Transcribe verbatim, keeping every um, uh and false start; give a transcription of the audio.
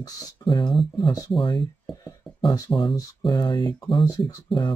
Square plus y plus one square equals x square.